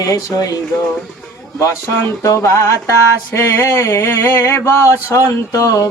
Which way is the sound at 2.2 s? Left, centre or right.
Left.